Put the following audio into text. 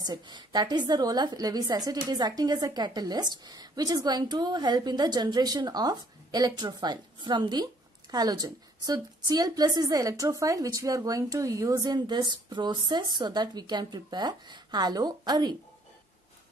Acid. That is the role of Lewis acid. It is acting as a catalyst which is going to help in the generation of electrophile from the halogen. So Cl plus is the electrophile which we are going to use in this process so that we can prepare haloarene.